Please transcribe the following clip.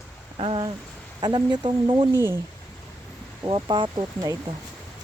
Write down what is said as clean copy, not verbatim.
Alam nyo tong noni o apatot na ito.